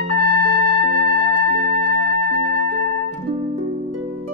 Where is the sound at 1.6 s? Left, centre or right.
Right.